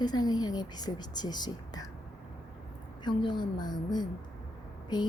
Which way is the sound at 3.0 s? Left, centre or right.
Centre.